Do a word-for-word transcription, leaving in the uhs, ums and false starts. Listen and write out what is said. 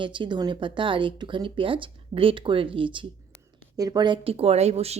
নিয়েছি ধনে পাতা আর একটুখানি পেঁয়াজ গ্রেট করে নিয়েছি। এরপরে একটি কড়াই বসিয়ে।